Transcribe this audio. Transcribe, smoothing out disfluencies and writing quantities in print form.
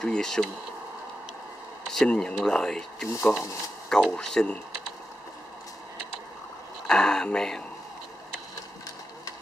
Chúa Giêsu, xin nhận lời chúng con cầu xin. Amen.